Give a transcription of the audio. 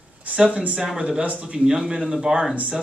Seth and Sam were the best-looking young men in the bar, and Seth